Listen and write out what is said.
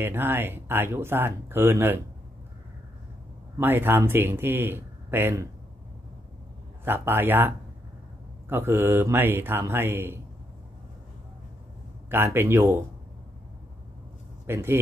ตุให้อายุสั้นคือหนึ่ง ไม่ทำสิ่งที่เป็น สัปปายะ ก็คือไม่ทำให้การเป็นอยู่ เป็นที่